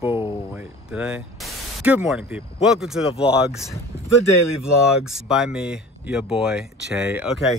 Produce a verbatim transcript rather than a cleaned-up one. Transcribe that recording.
Oh, wait, did I? Good morning, people. Welcome to the vlogs, the daily vlogs by me, your boy, Che. Okay.